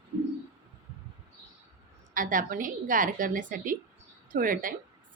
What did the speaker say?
आता आपण हे गार करण्यासाठी थोडा टाईम.